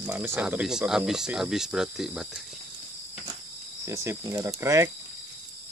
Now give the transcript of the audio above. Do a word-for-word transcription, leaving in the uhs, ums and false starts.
Mana senter Habis, habis, habis berarti baterai. Ya sip, nggak ada crack.